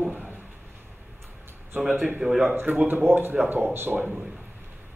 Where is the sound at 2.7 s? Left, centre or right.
Right.